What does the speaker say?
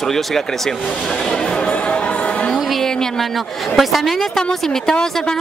Dios siga creciendo. Muy bien, mi hermano. Pues también estamos invitados, hermano.